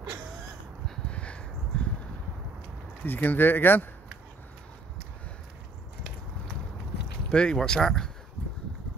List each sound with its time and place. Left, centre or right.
0.8 s a sound: centre
3.0 s speech: left
7.2 s speech: centre